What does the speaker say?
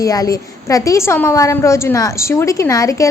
ప్రతి సోమవారం రోజున శివుడికి నారికేళ.